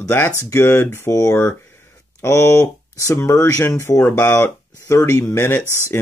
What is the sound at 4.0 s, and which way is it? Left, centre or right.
Speech, left.